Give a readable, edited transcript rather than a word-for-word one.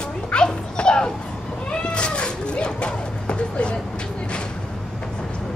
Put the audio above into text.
I see it. Just leave it. Just leave it.